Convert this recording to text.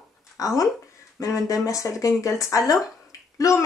አሁን ምን ምን እንደሚያስፈልገኝ እገልጻለሁ። ሎሚ።